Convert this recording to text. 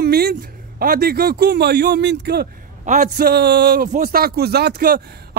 Mint? Adică cum, mă? Eu mint că ați fost acuzat că